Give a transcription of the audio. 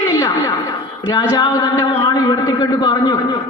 ഇല്ല. രാജാവ് തന്റെ വാൾ ഉയർത്തിക്കൊണ്ട് പറഞ്ഞു.